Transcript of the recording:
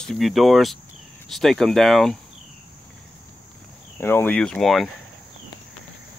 Your doors, stake them down, and only use one.